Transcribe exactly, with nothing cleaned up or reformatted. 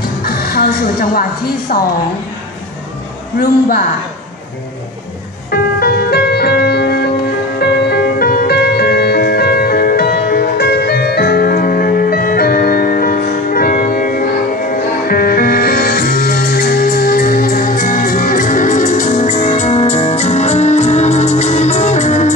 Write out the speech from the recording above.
เข้าสู่จังหวะที่สอง รุมบา